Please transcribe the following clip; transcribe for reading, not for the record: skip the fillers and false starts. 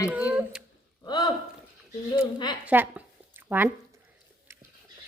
กิน โอ้ กินเรื่องแฮะ แซ่บ หวาน